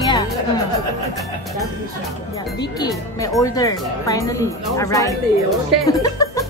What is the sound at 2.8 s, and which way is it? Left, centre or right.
Speech, centre.